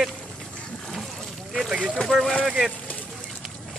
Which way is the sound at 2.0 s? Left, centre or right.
Centre.